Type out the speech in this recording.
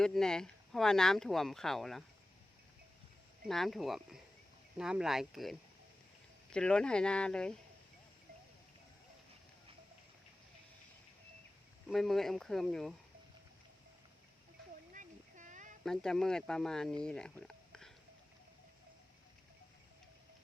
ดแน่ เพราะว่าน้ำท่วมข้าวแล้ว น้ำท่วม น้ำหลายเกิน จนล้นไฮ่นาเลย มืดๆ อึมครึมอยู่ มันจะมืดประมาณนี้แหละคุณ